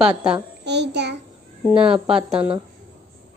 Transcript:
পাতা। এইটা। না, পাতা না।